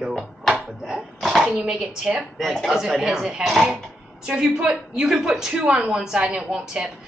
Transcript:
Go off of that. Can you make it tip? Like, is it heavy? So if you put, you can put two on one side and it won't tip.